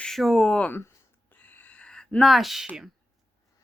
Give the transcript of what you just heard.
Що наші.